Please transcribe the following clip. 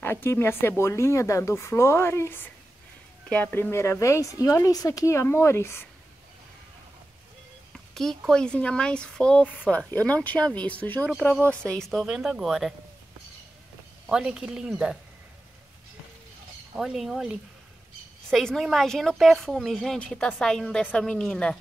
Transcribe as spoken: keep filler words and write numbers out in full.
Aqui minha cebolinha dando flores, que é a primeira vez. E olha isso aqui, amores. Que coisinha mais fofa. Eu não tinha visto, juro pra vocês, estou vendo agora. Olha que linda. Olhem, olhem. Vocês não imaginam o perfume, gente, que tá saindo dessa menina.